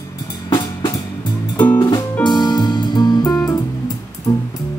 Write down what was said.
(no speech)